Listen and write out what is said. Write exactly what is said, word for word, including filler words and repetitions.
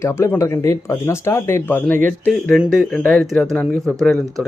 Apply பண்ணுறதுக்கு date பார்த்தீங்கன்னா, start date பார்த்தீங்கன்னா எட்டு ரெண்டு ரெண்டாயிரத்தி இருபத்தி நான்கு பிப்ரவரியிலிருந்து.